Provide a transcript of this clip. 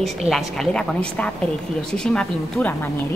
La escalera con esta preciosísima pintura.